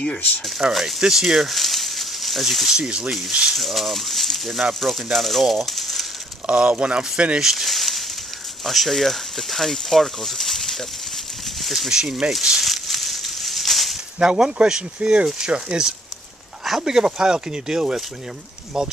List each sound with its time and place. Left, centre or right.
0.6 s speech: centre
2.7 s speech: centre
3.5 s speech: centre
6.4 s speech: right
7.4 s speech: centre
11.9 s speech: centre
12.3 s a sound: centre
14.2 s speech: centre